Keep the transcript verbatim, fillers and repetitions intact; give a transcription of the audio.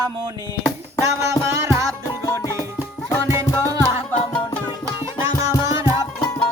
মনি নাম আমার আব্দুল গনি, শোনেন গো আব্বা মনি, নাম আমার আব্দুল।